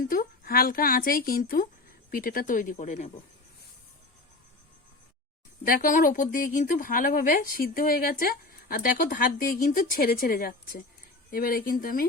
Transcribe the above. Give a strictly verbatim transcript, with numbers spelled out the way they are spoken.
কিন্তু হালকা আঁচেই কিন্তু পিঠেটা তৈরি করে নেব। দেখো আমার ওপর দিয়ে কিন্তু ভালোভাবে সিদ্ধ হয়ে গেছে, আর দেখো ধার দিয়ে কিন্তু ছেড়ে ছেড়ে যাচ্ছে। এবারে কিন্তু আমি।